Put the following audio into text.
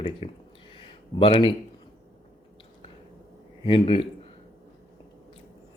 கிடைக்கும். பரணி இன்று.